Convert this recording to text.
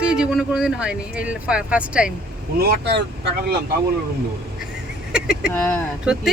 জীবনে কোনোদিন হয়নি, এই ফার্স্ট টাইম। 15,000 টাকা দিলাম, তাও বললো রুম দেবো। হ্যাঁ। সত্যি।